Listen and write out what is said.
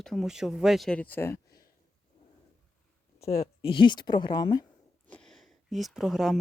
Тому що ввечері це гість програми. Гість програми.